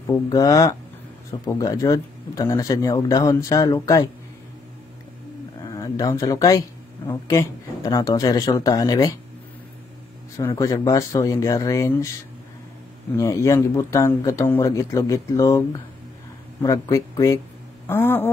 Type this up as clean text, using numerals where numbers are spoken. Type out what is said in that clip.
Puga. So puga jud. Butangan na sad niya og dahon sa lukay. Dahon sa lukay. Okay. Tanaw to sa resulta ani be. So nagkuha siya baso, iyang gi-arrange. Nya iyang gibutang katong murag itlog-itlog, murag quick quick. Ah.